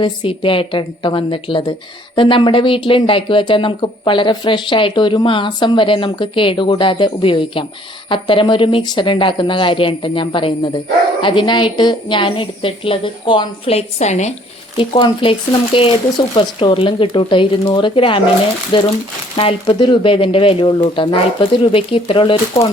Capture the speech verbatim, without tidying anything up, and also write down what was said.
Recipe ആയിട്ടാണ് കേട്ടോ വന്നിട്ടുള്ളത്. അത് നമ്മുടെ വീട്ടിൽ ഉണ്ടാക്കി വെച്ചാൽ നമുക്ക് വളരെ ഫ്രഷ് ആയിട്ട് ഒരു മാസം വരെ നമുക്ക് കേടുകൂടാതെ ഉപയോഗിക്കാം. അത്തരമൊരു മിക്സർ ഉണ്ടാക്കുന്ന കാര്യമാണ് കേട്ടോ ഞാൻ പറയുന്നത്. അതിനായിട്ട് ഞാൻ എടുത്തിട്ടുള്ളത് കോൺഫ്ലേക്സ് ആണ്. ഈ കോൺഫ്ലേക്സ് നമുക്ക് ഏത് സൂപ്പർ സ്റ്റോറിലും കിട്ടും കേട്ടോ. ഇരുന്നൂറ് ഗ്രാമിന് വെറും നാൽപ്പത് രൂപ ഇതിന്റെ വിലയുള്ളൂ കേട്ടോ. നാൽപ്പത് രൂപയ്ക്ക് ഇത്രയുള്ളൊരു കോൺ.